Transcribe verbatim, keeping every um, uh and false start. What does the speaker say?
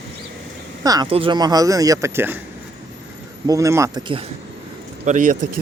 А, тут же магазин є таке. Був нема таке. Тепер є таке.